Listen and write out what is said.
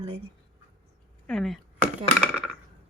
เลย อันเนี้ย จ้ะ